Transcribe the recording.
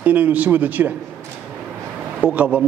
Inaynu si wada jira u qabanno.